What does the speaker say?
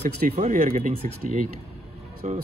64, we are getting 68. So